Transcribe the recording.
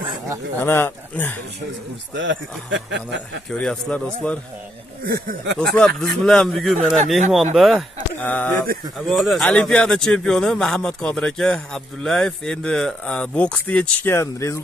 Mana ko'ryapsizlar, do'stlar. Do'stlar, biz bilan bugun mana mehmonda Olimpiada chempioni Muhammad Qodir aka Abdullayev. Endi boksda yetishgan.